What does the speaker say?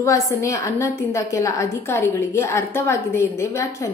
ದುರ್ವಾಸನೆ ಅನ್ನ ತಿಂದ ಕೆಲ ಅಧಿಕಾರಿಗಳಿಗೆ ಅರ್ಥವಾಗಿದೆ ಎಂದೇ ವ್ಯಾಖ್ಯಾನಿಸಿದರು.